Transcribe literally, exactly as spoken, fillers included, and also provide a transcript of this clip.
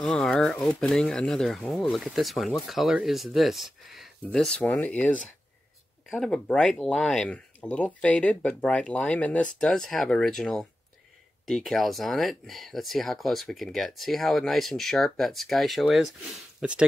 Are opening another. Oh, look at this one. What color is this? This one is kind of a bright lime, a little faded, but bright lime, and this does have original decals on it. Let's see how close we can get. See how nice and sharp that Sky Show is? Let's take